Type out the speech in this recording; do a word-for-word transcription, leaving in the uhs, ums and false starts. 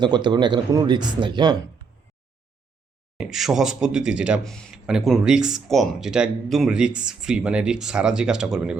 করতে পারবেন, এখানে কোনো রিস্ক নাই। হ্যাঁ, সহজ পদ্ধতি যেটা মানে কোনো রিস্ক কম, যেটা একদম রিস্ক ফ্রি, মানে রিস্ক ছাড়া যে কাজটা করবেন।